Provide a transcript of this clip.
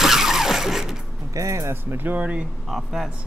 Okay, that's the majority off that side.